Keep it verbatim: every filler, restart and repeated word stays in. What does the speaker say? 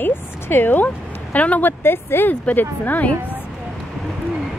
Nice too. I don't know what this is, but it's nice.